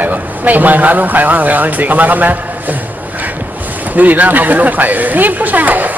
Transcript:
ไม่ ทำไมครับ รูปไข่มากเลยจริงๆ ทำไมครับแม็ก ดูดิหน้าเขาเป็นรูปไข่เลย นี่ผู้ชายหาย